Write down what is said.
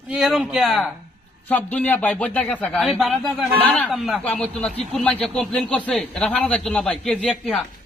এরম কিয়া? সব দুনিয়া ভাই বৈদ্যা গেছে গা। আমি বারান্দা যাই। না না, পারতাম না। কাম হইতো না, চিকুন মানছে কমপ্লেন করছে, এটা ভাড়া যাইতো না ভাই, কেজি 1 টাকা।